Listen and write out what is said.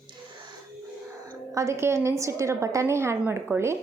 ಅದಕ್ಕೆ ನೆನೆಸಿಟ್ಟಿರೋ ಬಟಾಣಿ ಆ್ಯಡ್ ಮಾಡ್ಕೊಳ್ಳಿ.